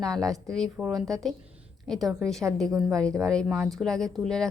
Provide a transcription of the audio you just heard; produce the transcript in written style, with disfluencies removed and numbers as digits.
না, লাস্টের এই ফোড়নটাতেই এই তরকারির স্বাদ দ্বিগুণ বাড়িয়ে দেবে। আর এই মাছগুলো আগে তুলে।